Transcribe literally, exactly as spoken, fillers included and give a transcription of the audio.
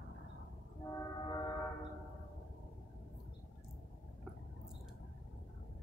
(no speech)